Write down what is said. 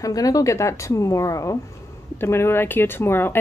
I'm gonna go get that tomorrow. I'm gonna go to IKEA tomorrow.